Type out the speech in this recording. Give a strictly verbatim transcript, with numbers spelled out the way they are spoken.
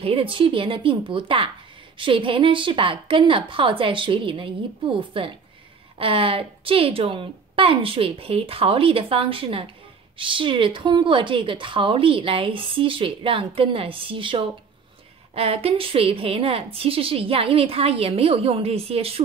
培的区别呢并不大。水培呢是把根呢泡在水里呢一部分，呃，这种半水培陶粒的方式呢，是通过这个陶粒来吸水，让根呢吸收。呃，跟水培呢其实是一样，因为它也没有用这些树。